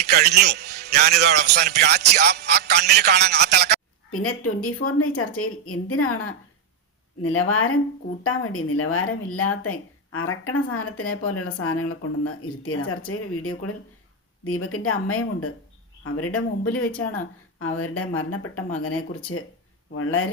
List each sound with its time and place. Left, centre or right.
0.0 s a man's voice: right
4.1 s speech: left
7.2 s speech: left
17.6 s speech: left